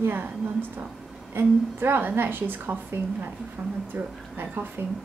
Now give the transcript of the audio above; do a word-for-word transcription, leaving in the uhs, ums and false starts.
Yeah, non-stop. And throughout the night she's coughing, like from her throat, like coughing.